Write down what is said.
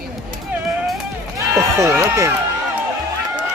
โอ้โหแล้วเก่ง